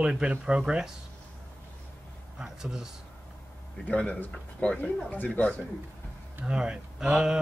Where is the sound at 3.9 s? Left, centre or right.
Left.